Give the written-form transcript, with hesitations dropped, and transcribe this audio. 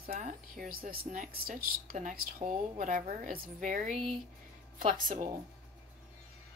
That here's this next stitch, the next hole, whatever. It's very flexible.